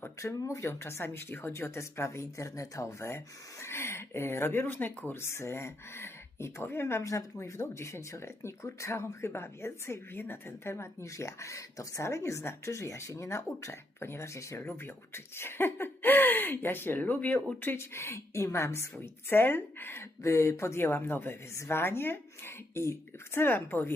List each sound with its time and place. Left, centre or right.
0.0 s speech: left